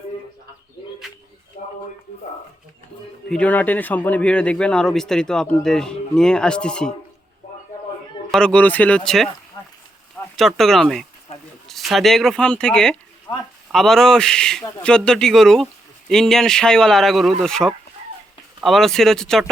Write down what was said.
Video না টেনে সম্পূর্ণ ভিডিও দেখবেন, আরও বিস্তারিত আপনাদের নিয়ে আসতেছি। আরও গরু সেল হচ্ছে চট্টগ্রামে সাদিয়া এগ্রো ফার্ম থেকে। আবারও 14টি গরু, ইন্ডিয়ান সাইওয়াল আড়া গরু দর্শক, আবারও সেল হচ্ছে।